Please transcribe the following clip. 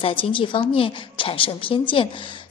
在经济方面产生偏见。